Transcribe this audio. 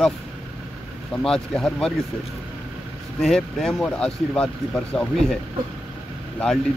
समाज के हर वर्ग से स्नेह, प्रेम और आशीर्वाद की वर्षा हुई है। लाडली।